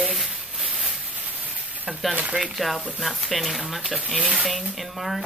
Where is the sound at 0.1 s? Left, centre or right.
Centre.